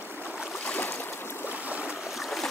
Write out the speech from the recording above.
(no speech)